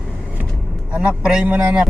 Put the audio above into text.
Anak, pray mo na, anak.